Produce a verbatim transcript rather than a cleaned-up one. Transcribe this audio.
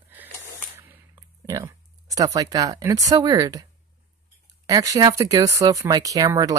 You know, stuff like that. And it's so weird. I actually have to go slow for my camera to